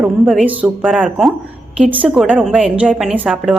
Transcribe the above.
ரொம்பவே சூப்பராக இருக்கும். கிட்ஸு கூட ரொம்ப என்ஜாய் பண்ணி சாப்பிடுவாங்க.